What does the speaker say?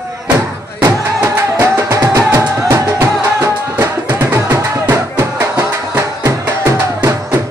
(no speech)